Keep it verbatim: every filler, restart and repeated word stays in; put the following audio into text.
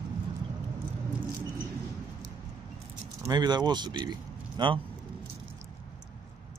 Or maybe that was the B B. No?